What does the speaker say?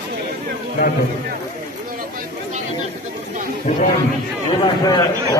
Λοιπόν, είμαστε.